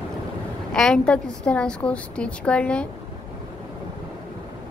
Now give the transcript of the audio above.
And तक इस तरह इसको स्टिच कर लें।